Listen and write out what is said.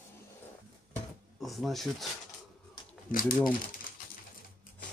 Значит, берем.